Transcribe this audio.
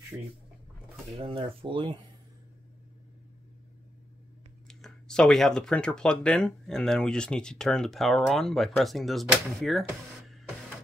Make sure you put it in there fully. So we have the printer plugged in, and then we just need to turn the power on by pressing this button here.